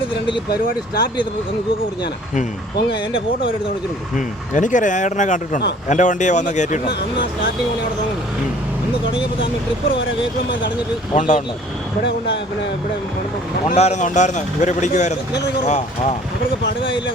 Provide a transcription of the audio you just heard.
2002 പരിപാടി സ്റ്റാർട്ട് ചെയ്തപ്പോൾ അന്ന് തൂക്കം കുറിച്ച് ഞാനാ പൊങ്ങ എന്റെ ഫോട്ടോ വരെ എടുത്ത് വിളിച്ചിട്ടുണ്ട്. എനിക്കറിയാം, ഞാൻ ഏട്ടനെ കണ്ടിട്ടുണ്ട്. എന്റെ വണ്ടിയെ വന്ന് കയറ്റിയിട്ടുണ്ട്. അന്ന് ആ സ്റ്റാർട്ടിങ് പണി അവിടെ തുടങ്ങുന്നു. അന്ന് തുടങ്ങിയപ്പോൾ അന്ന് ട്രിപ്പർ വരെ വെഹിക്കിൾമാർ തടഞ്ഞിട്ട് ഉണ്ട് ഉണ്ട്. ഇവിടെ കൊണ്ട് പിന്നെ ഇവിടെ ഉണ്ടായിരുന്നു, ഇവര് പിടിക്കുമായിരുന്നു. ആ ആ അവർക്ക് പടുതായില്ല.